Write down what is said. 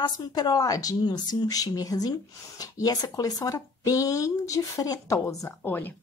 Um peroladinho, assim, um shimmerzinho. E essa coleção era bem diferentosa, olha.